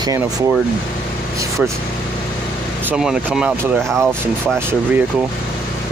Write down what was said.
Can't afford for someone to come out to their house and flash their vehicle.